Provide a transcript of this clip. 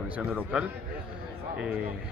Condición de local.